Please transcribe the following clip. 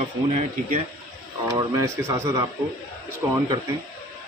Phone है, ठीक है। और मैं इसके साथ साथ आपको इसको ऑन करते हैं।